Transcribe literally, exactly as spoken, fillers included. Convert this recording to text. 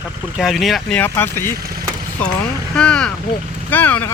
ครับกุญแจอยู่นี่แหละนี่ครับภาษี สองห้าหกเก้านะครับ